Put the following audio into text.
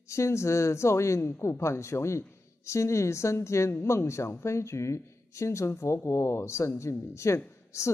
心持咒印，顾盼雄毅，心意升天，梦想飞举，心存佛国，圣境明现。是。